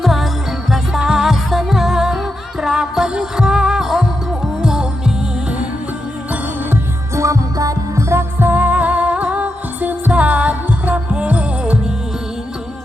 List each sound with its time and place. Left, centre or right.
0.0 s music: centre
7.2 s music: right
8.1 s music: right